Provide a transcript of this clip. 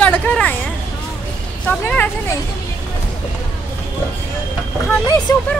चढ़कर आए हैं तो आपने कहा ऐसे नहीं, हमें इससे ऊपर।